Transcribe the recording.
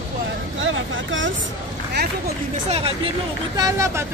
Toza ba vacances, faut kobima, esalaka bien. Biloko botala bato.